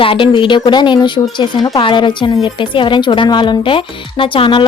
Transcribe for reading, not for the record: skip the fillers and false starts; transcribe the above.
Garden video కూడా నేను shoot చేశాను, పాడేరు వచ్చానని చెప్పేసి. ఎవరైనా చూడని వాళ్ళు ఉంటే నా ఛానల్లో.